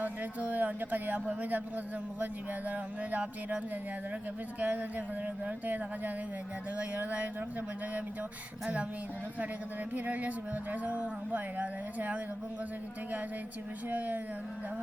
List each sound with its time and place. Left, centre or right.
0.0 s speech: right
4.6 s speech: right
9.9 s speech: right
13.9 s speech: right